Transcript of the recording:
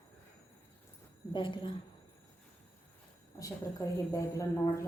बॅकला अशा प्रकारे हे बॅगला नॉट.